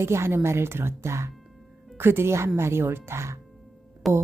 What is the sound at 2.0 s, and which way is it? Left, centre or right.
A woman's voice, right.